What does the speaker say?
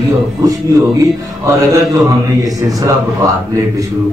और खुश भी होगी। और अगर जो हमने ये सिलसिला पोठवार प्ले पे शुरू।